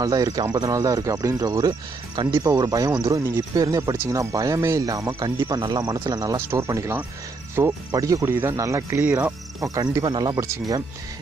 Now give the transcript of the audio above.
தான் இருக்குது, 50 நாள் தான் இருக்குது அப்படின்ற ஒரு கண்டிப்பாக ஒரு பயம் வந்துடும். நீங்கள் இப்போ இருந்தே படிச்சிங்கன்னா பயமே இல்லாமல் கண்டிப்பாக நல்லா மனசில் நல்லா ஸ்டோர் பண்ணிக்கலாம். ஸோ படிக்கக்கூடியதை நல்லா கிளியராக கண்டிப்பாக நல்லா படிச்சிங்க.